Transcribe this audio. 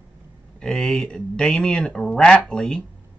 A Damion Ratley.